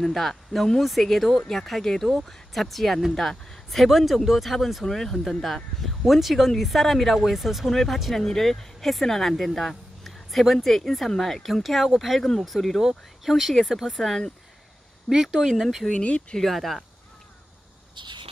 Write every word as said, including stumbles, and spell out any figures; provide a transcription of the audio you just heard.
않는다. 너무 세게도 약하게도 잡지 않는다. 세 번 정도 잡은 손을 흔든다. 원칙은 윗사람이라고 해서 손을 받치는 일을 해서는 안 된다. 세 번째, 인사말. 경쾌하고 밝은 목소리로 형식에서 벗어난 밀도 있는 표현이 필요하다.